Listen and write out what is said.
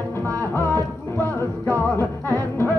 My heart was gone and her.